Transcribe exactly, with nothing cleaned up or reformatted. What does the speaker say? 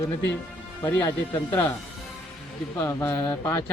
નથી. ફરી આજે તંત્ર જે પ- પ- પાંચ.